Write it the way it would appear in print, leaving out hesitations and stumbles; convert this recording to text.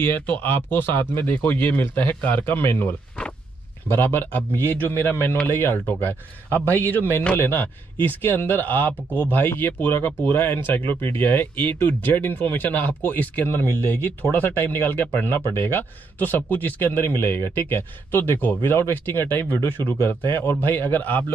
है तो आपको साथ में देखो ये मिलता है कार का मैनुअल, बराबर। अब ये जो मेरा मैनुअल है ये अल्टो का है। अब भाई ये जो मैनुअल है ना, इसके अंदर आपको भाई ये पूरा का पूरा एनसाइक्लोपीडिया है, A to Z information आपको इसके अंदर मिल जाएगी। थोड़ा सा टाइम निकाल के पढ़ना पड़ेगा तो सब कुछ इसके अंदर ही मिलेगा, ठीक है। तो देखो without wasting a time video शुरू करते हैं। और भाई अगर आप लोग